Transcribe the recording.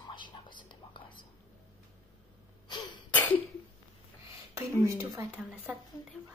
Mașina că suntem acasă. Păi nu știu, poate am lăsat undeva.